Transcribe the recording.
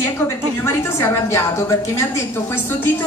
Ecco perché mio marito si è arrabbiato, perché mi ha detto questo titolo.